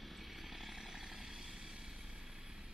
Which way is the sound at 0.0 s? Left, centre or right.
Centre.